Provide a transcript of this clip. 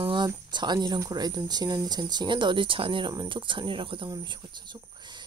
Anga cha·anirangko ra·e donchina ine chanchienga. Da·ode cha·ani ra·manjok, cha·ani ra·akode anga mesokatjajok.